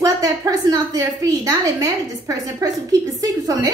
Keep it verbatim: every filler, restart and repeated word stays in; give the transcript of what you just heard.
Swept that person off their feet. Now they mad at this person. The person keeping secrets from them.